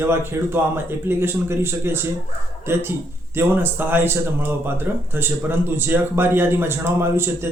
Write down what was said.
તેવા ખેડૂતો આમાં એપ્લિકેશન કરી શકે છે. તેથી તેઓને સહાય છે તે મળવાપાત્ર થશે. પરંતુ જે અખબારી યાદીમાં જણાવવામાં આવ્યું છે તે